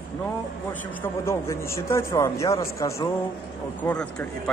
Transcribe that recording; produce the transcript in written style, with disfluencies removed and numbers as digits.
Ну, в общем, чтобы долго не читать вам, я расскажу коротко и